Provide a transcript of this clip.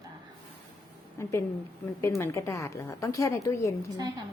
มันเป็นเหมือนกระดาษเหรอ ต้องแช่ในตู้เย็นใช่ไหม ใช่ค่ะ.